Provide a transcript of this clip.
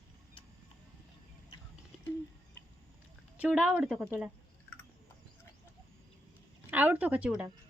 चिवडा आवडतो का तुला? आवडतो का चिवडा?